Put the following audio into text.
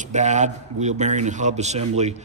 Bad, wheel bearing and hub assembly.